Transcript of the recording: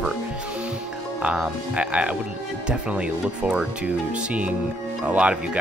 I would definitely look forward to seeing a lot of you guys.